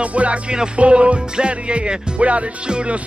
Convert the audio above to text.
What I can't afford, gladiating without a shield and